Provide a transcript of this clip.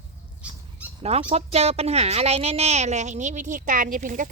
น้องพบเจอปัญหาอะไรแน่ๆเลยทีนี้วิธีการยายพินก็